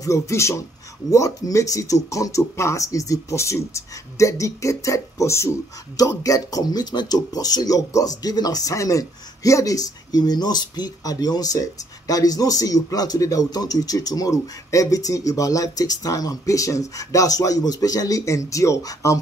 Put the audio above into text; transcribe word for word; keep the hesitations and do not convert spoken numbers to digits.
Your vision. What makes it to come to pass is the pursuit, dedicated pursuit, dogged commitment to pursue your God's given assignment. Hear this, he may not speak at the onset. There is no seed you plant today that will turn to a tree tomorrow. Everything about life takes time and patience. That's why you must patiently endure and